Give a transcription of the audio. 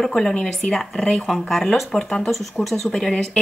Con la Universidad Rey Juan Carlos, por tanto sus cursos superiores.